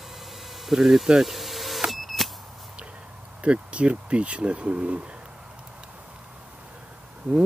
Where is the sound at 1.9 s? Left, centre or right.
Centre.